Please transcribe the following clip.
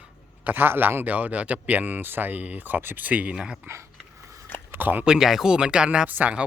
กระทะหลังเดี๋ยวจะเปลี่ยนใส่ขอบ 14 นะครับ ของปืนใหญ่คู่เหมือนกันนะครับ สั่งเขา